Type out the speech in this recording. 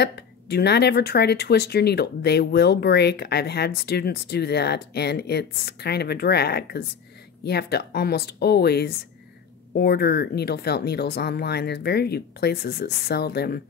Do not ever try to twist your needle. They will break. I've had students do that, and it's kind of a drag because you have to almost always order needlefelt needles online. There's very few places that sell them.